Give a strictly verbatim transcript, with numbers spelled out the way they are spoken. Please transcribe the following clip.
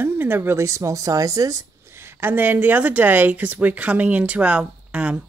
In the really small sizes. And then the other day, 'cause we're coming into our um,